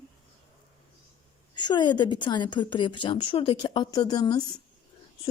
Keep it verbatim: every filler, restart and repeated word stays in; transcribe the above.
Şuraya da bir tane pırpır yapacağım. Şuradaki atladığımız.